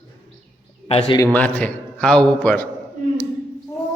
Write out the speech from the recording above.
આ સીડી માથે હાવ ઉપર.